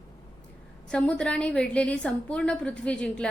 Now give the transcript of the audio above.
समुद्राने वेढलेली संपूर्ण पृथ्वी जिंकल्या.